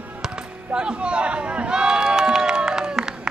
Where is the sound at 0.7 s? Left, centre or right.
Right.